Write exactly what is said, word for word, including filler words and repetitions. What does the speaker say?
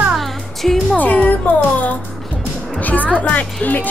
Two more. Two more. She's got like literally.